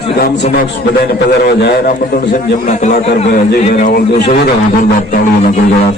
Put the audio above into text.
ગામ સમક્ષ બધાને પધારવા જાહેર આમંત્રણ છે. જેમના કલાકાર ભાઈ અજયભાઈ રાવળ દેવ જોરદાર તાળીઓના ગડગડાટ.